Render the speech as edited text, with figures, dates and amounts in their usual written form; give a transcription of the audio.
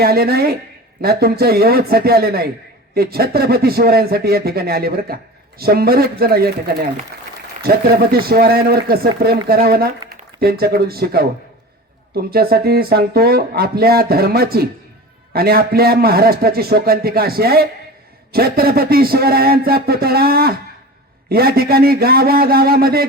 आले नाही ना तुमच्या यवतसाठी आले नाही, ते छत्रपती शिवरायांसाठी या ठिकाणी आले बरं का. 101 जण या ठिकाणी आले. छत्रपती शिवरायांवर कसं प्रेम करावं ना त्यांच्याकडून शिकावं. तुमच्यासाठी सांगतो, आपल्या धर्माची आणि आपल्या महाराष्ट्राची शोकांतिका अशी आहे, छत्रपती शिवरायांचा पुतळा या ठिकाणी गावागावामध्ये.